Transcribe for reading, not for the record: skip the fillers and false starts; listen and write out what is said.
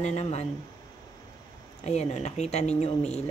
Na naman. Ayan o, nakita ninyo umiilaw.